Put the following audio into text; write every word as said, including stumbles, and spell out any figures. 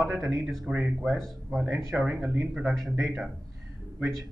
Audit and e-discovery requests while ensuring a lean production data, which